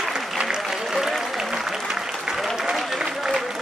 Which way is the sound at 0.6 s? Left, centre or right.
Centre.